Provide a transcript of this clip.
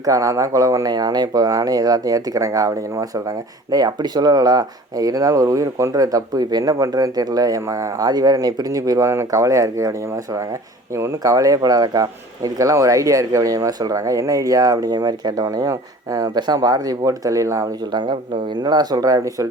அக்கா நான் தான் கொலை பண்ணேன், நானே எல்லாத்தையும் ஏற்றுக்கிறேங்க்கா அப்படிங்கிற மாதிரி சொல்கிறாங்க. டேய் அப்படி சொல்லலடா, இருந்தாலும் ஒரு உயிர் கொன்றது தப்பு, இப்போ என்ன பண்ணுறதுன்னு தெரில, என் ஆதி வேறு என்னை பிரிஞ்சு போயிடுவான்னு எனக்கு கவலையாக இருக்குது அப்படிங்கிற மாதிரி சொல்கிறாங்க. நீ ஒன்றும் கவலையே படாதக்கா, இதுக்கெல்லாம் ஒரு ஐடியா இருக்குது அப்படிங்கிற மாதிரி சொல்கிறாங்க. என்ன ஐடியா அப்படிங்கிற மாதிரி கேட்டவொடனேயும் பேசாமல் பாரதியை போட்டு தள்ளிடலாம் அப்படின்னு சொல்கிறாங்க. என்னடா சொல்கிற அப்படின்னு சொல்லிட்டு.